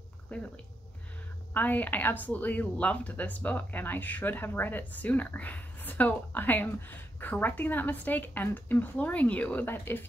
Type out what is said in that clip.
Clearly. I absolutely loved this book and I should have read it sooner. So I am correcting that mistake and imploring you that if